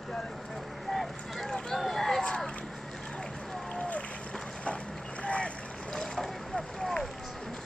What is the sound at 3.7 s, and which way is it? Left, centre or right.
Run, left.